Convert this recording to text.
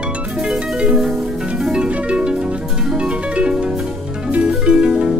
(no speech)